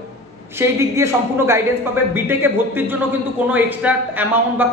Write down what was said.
সেই দিক দিয়ে সম্পূর্ণ গাইডেন্স পাবে। বিটেকে ভর্তির জন্য কিন্তু কোনো এক্সট্রা অ্যামাউন্ট বা